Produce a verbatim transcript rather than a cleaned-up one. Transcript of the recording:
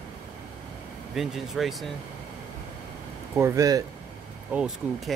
Vengeance Racing, Corvette, old school cat.